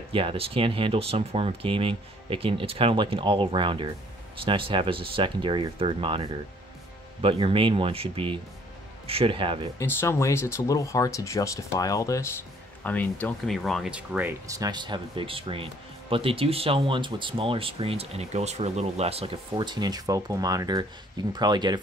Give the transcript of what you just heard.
Yeah, this can handle some form of gaming. It's kind of like an all-rounder. It's nice to have as a secondary or third monitor, but your main one should have it. In some ways, it's a little hard to justify all this. I mean, don't get me wrong, it's great. It's nice to have a big screen. But they do sell ones with smaller screens, and it goes for a little less, like a 14-inch FOPO monitor. You can probably get it